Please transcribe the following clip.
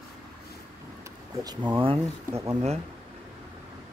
That's mine, that one there.